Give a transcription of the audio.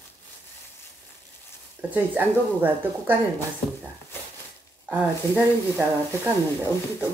또 저희 짱도부가 떡국가래를 봤습니다. 아, 전자레인지에다가 덮었는데 엄청.